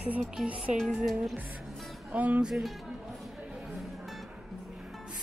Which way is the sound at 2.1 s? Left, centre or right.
Right.